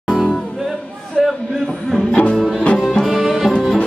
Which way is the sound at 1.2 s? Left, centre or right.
Centre.